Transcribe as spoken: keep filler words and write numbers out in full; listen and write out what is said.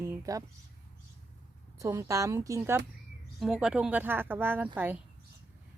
กับ ส้มตำกินกับ หมูกระทงกระทะก็ว่ากันไป